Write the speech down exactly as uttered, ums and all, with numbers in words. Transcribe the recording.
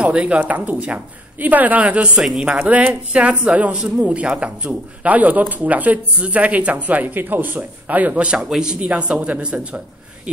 头的一个挡土墙。一般的挡土墙就是水泥嘛，对不对？现在至少用是木条挡住，然后有多土壤，所以植栽可以长出来，也可以透水，然后有很多小微细地让生物在那边生存。